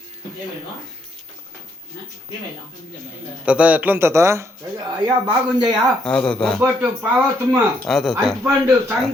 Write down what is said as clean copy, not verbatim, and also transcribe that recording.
తాత, ఎట్లుంది తాత? అయ్యా, బాగుందయ్యా. తాత. బొబ్బట్టు పావతుమ్మ. తాత. అంటిపండు.